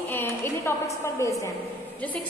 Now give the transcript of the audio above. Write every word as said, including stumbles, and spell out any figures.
इन्हीं टॉपिक्स पर बेस्ड हैं। जो सिक्स।